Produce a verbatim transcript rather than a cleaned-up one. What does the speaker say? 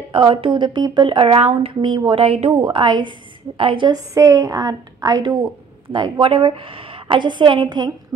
uh, to the people around me what I do. I, I just say and I do like whatever. I just say anything.